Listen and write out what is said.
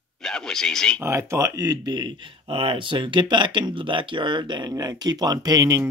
That was easy. I thought you'd be. All right, so get back into the backyard and keep on painting.